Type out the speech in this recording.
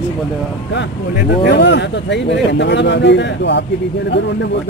बोले बोले तो थे वो। तो सही, मैंने कितना बड़ा मामला उठाया। तो आपके पीछे फिर उन्होंने।